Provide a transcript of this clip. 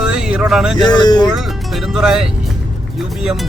ഈ റോഡാണ്. ഞങ്ങളിപ്പോൾ പെരുന്തുറ UBM.